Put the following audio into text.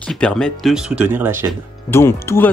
qui permettent de soutenir la chaîne. Donc tout va